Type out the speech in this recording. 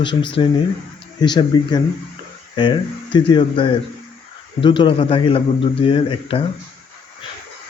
দশম শ্রেণীর হিসাব বিজ্ঞান এর তৃতীয় অধ্যায়ের দুতরফা দাখিলা পদ্ধতির একটা।